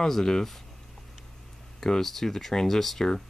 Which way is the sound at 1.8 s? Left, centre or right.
Centre.